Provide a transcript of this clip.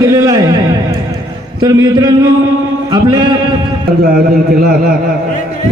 केलेला आहे. तर मित्रांनो, आपल्या जो आयोजन केला.